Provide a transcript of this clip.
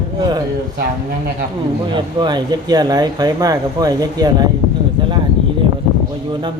เออ สร้างยังนะครับ บ่เฮ็ดบ่ให้จักเที่ยหลายไผมาก็บ่ให้จักเที่ยหลายเออศาลาหนีเลยว่าซั่นบ่อยู่นำ